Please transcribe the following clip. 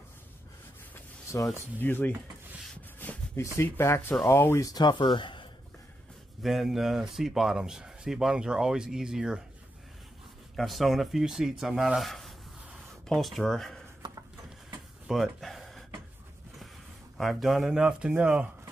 So it's usually, these seat backs are always tougher than seat bottoms. Seat bottoms are always easier. I've sewn a few seats. I'm not a upholsterer, but I've done enough to know.